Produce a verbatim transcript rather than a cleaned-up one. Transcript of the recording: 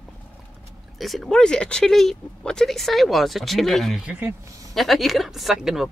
Is it, what is it, a chili? What did it say it was? A chili? I didn't get any chicken. You're going to have to take another.